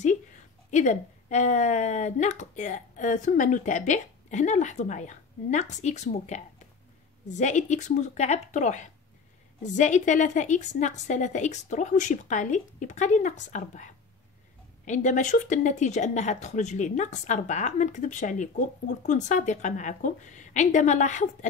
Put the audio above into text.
إذا ثم نتابع. هنا لاحظوا معايا ناقص x مكعب زائد x مكعب تروح، زائد 3 x ناقص 3 x تروح، وش يبقى لي؟ يبقى لي ناقص 4. عندما شفت النتيجة أنها تخرج لي ناقص 4، ما نكذبش عليكم ونكون صادقة معكم، عندما لاحظت.